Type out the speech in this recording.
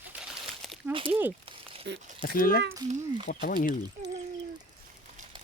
Asli le? Potta bang.